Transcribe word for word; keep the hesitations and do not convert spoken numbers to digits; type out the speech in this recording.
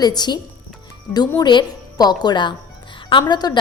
চলেছি ডুমুরের পকোড়া। আমরা তো।